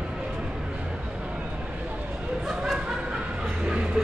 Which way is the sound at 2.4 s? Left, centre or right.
Centre.